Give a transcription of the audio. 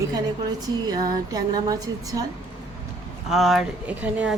এখানে করেছি ট্যাংরা মাছের ঝাল, আর এখানে।